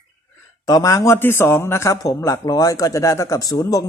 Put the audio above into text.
ต่อมางวดที่2นะครับผมหลักร้อยก็จะได้เท่ากับ0บวก